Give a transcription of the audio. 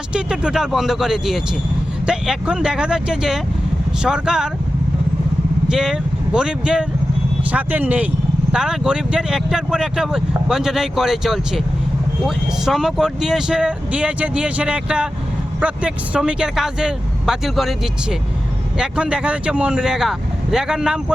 তো টোটাল বন্ধ করে দিয়েছে। তো এখন দেখা যাচ্ছে যে সরকার যে গরিবদের সাথে নেই, তারা গরিবদের একটার পর একটা বঞ্চনাই করে চলছে। শ্রম কোড দিয়েছে একটা প্রত্যেক শ্রমিকের কাজে বাতিল করে দিচ্ছে। এখন দেখা যাচ্ছে মনরেগার নাম।